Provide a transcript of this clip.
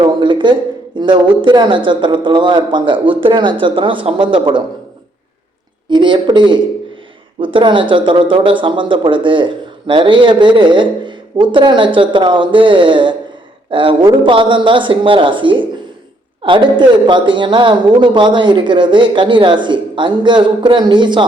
உங்களுக்கு இந்த உத்திர நட்சத்திரத்தில் தான் இருப்பாங்க. உத்திர நட்சத்திரம் சம்மந்தப்படும். இது எப்படி உத்திர நட்சத்திரத்தோடு சம்மந்தப்படுது? நிறைய பேர் உத்திர நட்சத்திரம் வந்து ஒரு பாதம் தான் சிம்ம ராசி, அடுத்து பார்த்திங்கன்னா 3 பாதம் இருக்கிறது கன்னி ராசி. அங்கே சுக்கிரன் நீசம்.